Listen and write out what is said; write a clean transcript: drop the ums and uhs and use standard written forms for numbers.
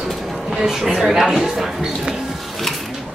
You guys can start eating.